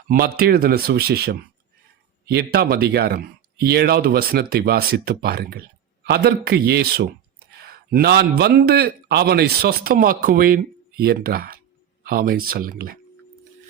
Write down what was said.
மத்தேயு எழுதின சுவிசேஷம் 8ஆம் அதிகாரம் 7வது வசனத்தை வாசித்து பாருங்கள். அதற்கு இயேசு, நான் வந்து அவனை சொஸ்தமாக்குவேன் என்றார். ஆமென் சொல்லுங்களேன்.